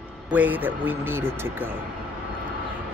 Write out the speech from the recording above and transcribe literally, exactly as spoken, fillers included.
Way that we needed to go.